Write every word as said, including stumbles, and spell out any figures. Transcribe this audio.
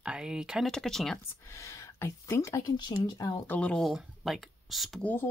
I kind of took a chance. I think I can change out the little like spool.